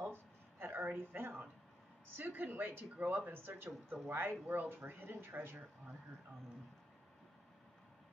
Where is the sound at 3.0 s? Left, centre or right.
Right.